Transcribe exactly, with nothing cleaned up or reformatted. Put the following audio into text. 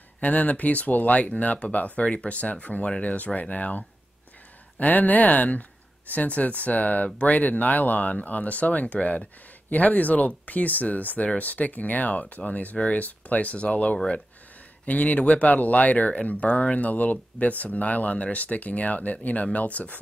And then the piece will lighten up about thirty percent from what it is right now. And then, since it's, uh, braided nylon on the sewing thread, you have these little pieces that are sticking out on these various places all over it. And you need to whip out a lighter and burn the little bits of nylon that are sticking out, and it, you know, melts it.